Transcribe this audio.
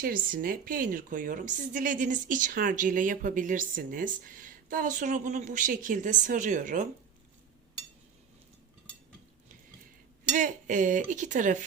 İçerisine peynir koyuyorum. Siz dilediğiniz iç harcıyla yapabilirsiniz. Daha sonra bunu bu şekilde sarıyorum. Ve iki tarafı.